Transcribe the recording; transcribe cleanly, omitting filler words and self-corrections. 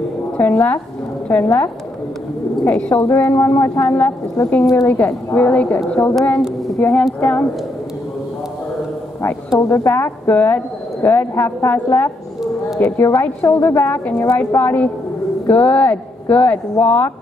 Turn left, turn left. Okay, shoulder in one more time left. It's looking really good, really good. Shoulder in, keep your hands down. Right shoulder back, good, good. Half pass left. Get your right shoulder back and your right body. Good, good. Walk.